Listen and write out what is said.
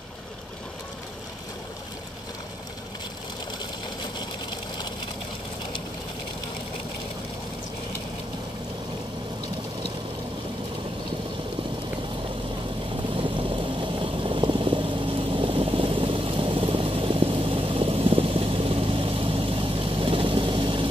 (no speech)